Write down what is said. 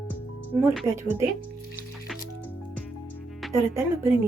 0,5 води та ретельно перемішуємо.